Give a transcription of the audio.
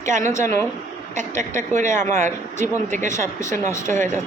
কেন যেন একটা একটা করে আমার জীবন থেকে সব কিছু নষ্ট হয়ে যাচ্ছে।